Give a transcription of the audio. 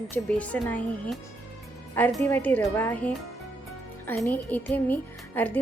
बेसन आहे हे, अर्धी वाटी रवा आहे आणि इथे मी अर्धी.